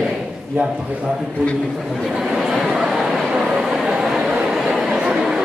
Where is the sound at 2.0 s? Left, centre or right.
Centre.